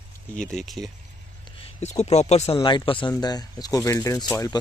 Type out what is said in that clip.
ये देखिए, इसको प्रॉपर सनलाइट पसंद है, इसको well drain soil.